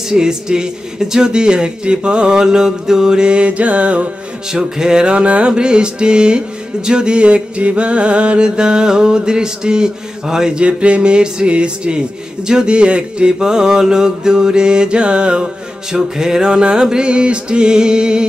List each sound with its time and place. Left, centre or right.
0.1 s speech: centre; by 4.1 s right
4.5 s speech: centre
10.6 s speech: right